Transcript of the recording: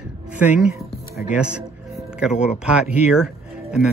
thing, I guess. Got a little pot here, and then